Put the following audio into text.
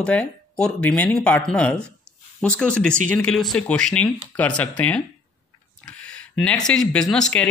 होता है और रिमेनिंग पार्टनर उसके उस डिसीजन के लिए उससे क्वेश्चनिंग कर सकते हैं। Next is business carried.